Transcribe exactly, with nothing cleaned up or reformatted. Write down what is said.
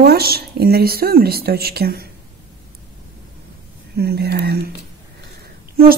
Гуашь и нарисуем листочки. Набираем. Можно.